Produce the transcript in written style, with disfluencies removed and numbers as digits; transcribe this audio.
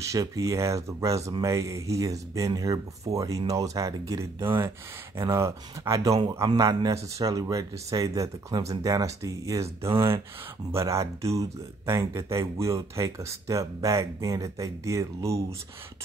He has the resume. He has been here before. He knows how to get it done. And I'm not necessarily ready to say that the Clemson dynasty is done, but I do think that they will take a step back, being that they did lose